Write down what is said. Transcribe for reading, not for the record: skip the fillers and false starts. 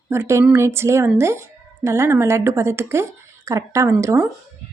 ஒரு 10 மினிட்ஸ்லேயே வந்து நல்லா நம்ம லட்டு பதத்துக்கு கரெக்டாக வந்துடும்.